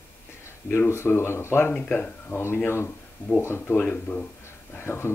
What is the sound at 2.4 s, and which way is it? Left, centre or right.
Speech, left.